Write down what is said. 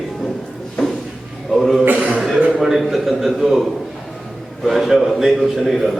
ಅವರು ಸೇವೆ ಮಾಡಿರ್ತಕ್ಕಂಥದ್ದು ಪ್ರಾಯಶಃ 15 ವರ್ಷನೂ ಇರಲ್ಲ.